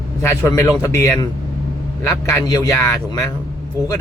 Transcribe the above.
ประชาชนไปลงทะเบียน รับการเยียวยาถูกไหมฟูก็